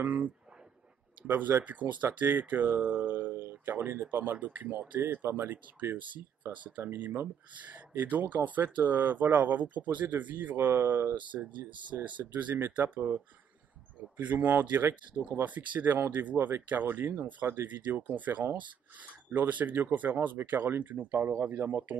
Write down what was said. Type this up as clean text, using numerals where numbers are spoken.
Vous avez pu constater que Caroline est pas mal documentée et pas mal équipée aussi, enfin c'est un minimum. Et donc en fait, voilà, on va vous proposer de vivre cette deuxième étape plus ou moins en direct. Donc on va fixer des rendez-vous avec Caroline, on fera des vidéoconférences. Lors de ces vidéoconférences, Caroline, tu nous parleras évidemment de ton